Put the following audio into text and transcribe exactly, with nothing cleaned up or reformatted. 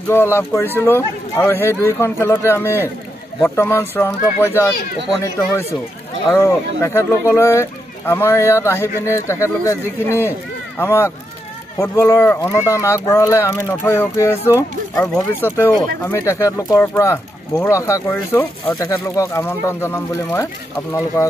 লাভ কৰিছিলোঁ আৰু সেই দুইখন খেলতে আমি বৰ্তমান চূড়ান্ত পৰ্যায়ত উপনীত হৈছোঁ। আৰু তেখেতলোকলৈ আমাৰ ইয়াত আহি পিনি তেখেতলোকে যিখিনি আমাক ফুটবলৰ অনুদান আগবঢ়ালে, আমি নথৈ সুখী হৈছোঁ আৰু ভৱিষ্যতেও আমি তেখেতলোকৰ পৰা বহু আশা কৰিছোঁ আৰু তেখেতলোকক আমন্ত্ৰণ জনাম বুলি মই আপোনালোকৰ।